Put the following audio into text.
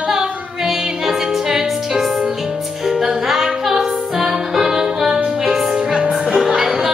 Of rain as it turns to sleet, the lack of sun on a one-way street. I